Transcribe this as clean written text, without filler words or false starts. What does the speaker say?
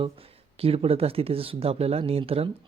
कीड पडत असते, त्याचंसुद्धा आपल्याला नियंत्रण.